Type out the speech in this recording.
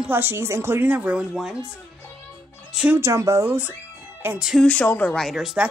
Plushies, including the ruined ones, 2 jumbos, and 2 shoulder riders.